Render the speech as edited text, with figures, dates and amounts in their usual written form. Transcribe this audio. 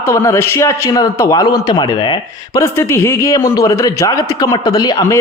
ಭಾರತವನ್ನು ರಷ್ಯಾ, ಚೀನಾದಂತ ವಾಲುವಂತೆ ಮಾಡಿದೆ. ಪರಿಸ್ಥಿತಿ ಹೀಗೆಯೇ ಮುಂದುವರೆದರೆ ಜಾಗತಿಕ ಮಟ್ಟದಲ್ಲಿ.